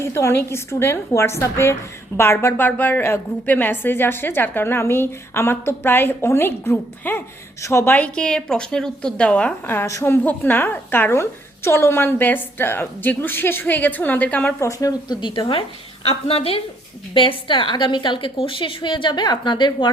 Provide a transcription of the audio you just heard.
যেহেতু অনেক স্টুডেন্ট হোয়াটসঅ্যাপে বারবার বারবার গ্রুপে মেসেজ আসে, যার কারণে আমার তো প্রায় অনেক গ্রুপ, হ্যাঁ, সবাইকে প্রশ্নের উত্তর দেওয়া সম্ভব না, কারণ চলমান ব্যাচটা যেগুলো শেষ হয়ে গেছে ওনাদেরকে আমার প্রশ্নের উত্তর দিতে হয়। আপনাদের ব্যাচটা আগামীকালকে কোর্স শেষ হয়ে যাবে, আপনাদের।